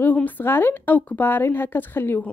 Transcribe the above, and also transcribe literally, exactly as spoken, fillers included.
تبغيوهم صغارين أو كبارين هكا تخليوهم.